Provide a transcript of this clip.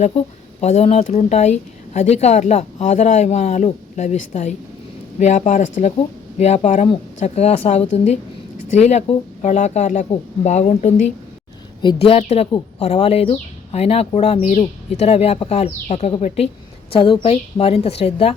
పదోన్నతులుంటాయి. అధికారుల ఆదరాభిమానాలు లభిస్తాయి. వ్యాపారస్తులకు వ్యాపారము చక్కగా సాగుతుంది. స్త్రీలకు, కళాకారులకు బాగుంటుంది. విద్యార్థులకు పర్వాలేదు. అయినా కూడా మీరు ఇతర వ్యాపకాలు పక్కకు పెట్టి చదువుపై మరింత శ్రద్ధ.